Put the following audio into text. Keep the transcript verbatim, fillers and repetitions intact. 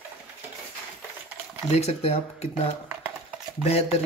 देख सकते हैं आप कितना बेहतर।